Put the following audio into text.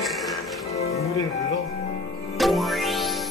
이 노래를 불러?